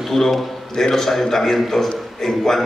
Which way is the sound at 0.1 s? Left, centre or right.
Centre.